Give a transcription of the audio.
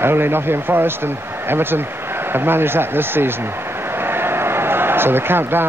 Only Nottingham Forest and Everton have managed that this season. So the countdown.